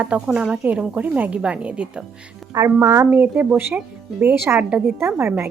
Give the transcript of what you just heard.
তখন আমাকে এরকম করে ম্যাগি বানিয়ে দিত। আর মা মেয়েতে বসে বেশ আড্ডা দিতাম আর ম্যাগি।